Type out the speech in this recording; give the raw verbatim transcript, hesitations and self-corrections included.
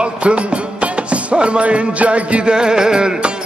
Altın sarmayınca gider.